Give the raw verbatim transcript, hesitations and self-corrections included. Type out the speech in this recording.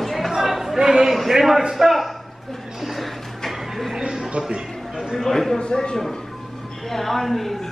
Hey, hey, Game on, stop! Okay. Yeah, army.